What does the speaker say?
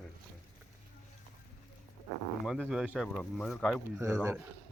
மருந்து வேஸ்ட்டாக போடும். மருந்து காய் பிடிச்சி.